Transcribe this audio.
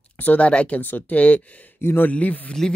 so that I can saute, you know, leave.